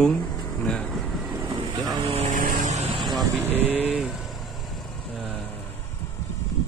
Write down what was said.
Nah, ya Allah, apike. Nah.